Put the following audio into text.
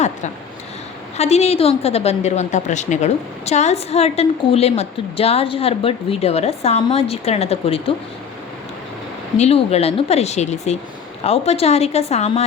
ಪಾತ್ರ. 15 ಅಂಕದ ಬಂದಿರುವಂಥ ಪ್ರಶ್ನೆಗಳು. ಚಾರ್ಲ್ಸ್ ಹಾರ್ಟನ್ ಕೂಲೆ ಮತ್ತು George Herbert weed ಅವರ ಸಾಮಾಜೀಕರಣದ ಕುರಿತು ನಿಲುವುಗಳನ್ನು ಪರಿಶೀಲಿಸಿ. ಔಪಚಾರಿಕ.